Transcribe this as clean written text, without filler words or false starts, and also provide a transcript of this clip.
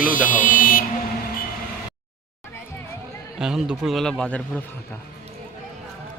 দেখাও। এখন দুপুরবেলা বাজার পুরো ফাঁকা।